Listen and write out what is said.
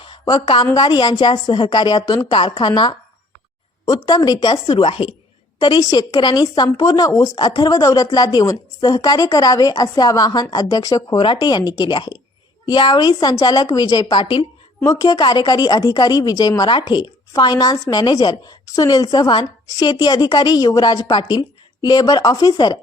व कामगार यांच्या सहकार्यातून कारखाना उत्तमरित्या सुरू आहे. तरी शेतकऱ्यांनी संपूर्ण ऊस अथर्व दौलतला देऊन सहकार्य करावे, असे आवाहन अध्यक्ष खोराटे यांनी केले आहे. यावेळी संचालक विजय पाटील, मुख्य कार्यकारी अधिकारी विजय मराठे, फायनान्स मॅनेजर सुनील चव्हाण, शेती अधिकारी युवराज पाटील, लेबर ऑफिसर.